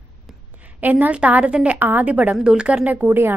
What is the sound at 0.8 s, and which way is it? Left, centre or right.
Speech, right.